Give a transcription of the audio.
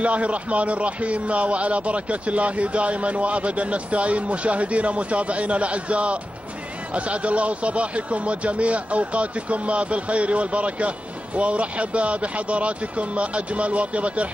الله الرحمن الرحيم، وعلى بركة الله دائما وأبدا نستعين. مشاهدينا متابعينا الأعزاء، أسعد الله صباحكم وجميع أوقاتكم بالخير والبركة، وأرحب بحضراتكم أجمل وطيبة.